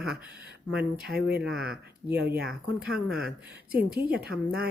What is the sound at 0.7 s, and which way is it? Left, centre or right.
Speech, centre.